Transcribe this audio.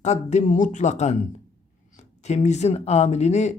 Kaddim mutlakan. Temyizin amilini.